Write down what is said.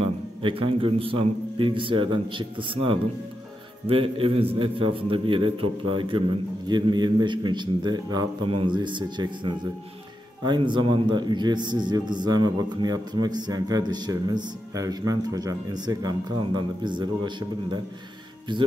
Ekran görüntüsünü alıp bilgisayardan çıktısını alın ve evinizin etrafında bir yere toprağa gömün. 20-25 gün içinde rahatlamanızı hissedeceksiniz. Aynı zamanda ücretsiz yıldızname bakımı yaptırmak isteyen kardeşlerimiz Ercüment Hocam Instagram kanalından da bizlere ulaşabilirler. Bize